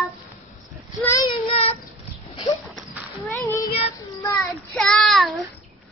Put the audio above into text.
Bringing up my tongue.